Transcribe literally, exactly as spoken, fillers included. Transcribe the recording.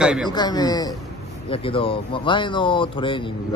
回目。にかいめやけど、ま、前のトレーニングが。